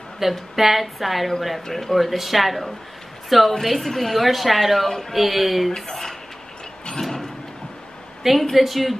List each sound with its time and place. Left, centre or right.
0.2 s a woman's voice: centre
5.8 s speech: centre
6.9 s a sound: centre
8.4 s a woman's voice: centre